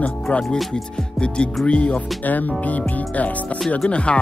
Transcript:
Graduate with the degree of MBBS. So you're going to have